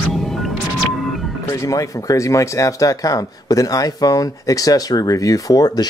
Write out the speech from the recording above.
Crazy Mike from CrazyMikesApps.com with an iPhone accessory review for the